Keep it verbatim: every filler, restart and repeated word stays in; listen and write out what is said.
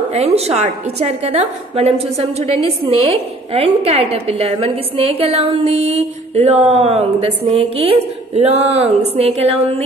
And short ఇచ్చారు కదా. మనం చూసాం చూడండి, snake and caterpillar. మనకి స్నేక్ ఎలా ఉంది? Long. The snake is long. Snake ఎలా ఉంది?